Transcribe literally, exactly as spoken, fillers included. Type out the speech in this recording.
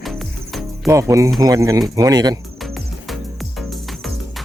รอฝนหัวนี่หัวนี่กัน